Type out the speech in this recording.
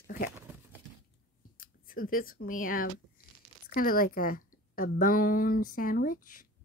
Okay. So this one we have, it's kind of like a bone sandwich.